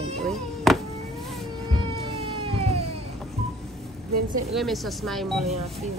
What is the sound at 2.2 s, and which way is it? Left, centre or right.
Cat, right.